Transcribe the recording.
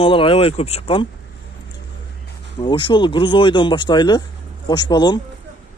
Унаалар аябай көп чыккан. Ушул грузовойдон баштайлы. Кош баллон.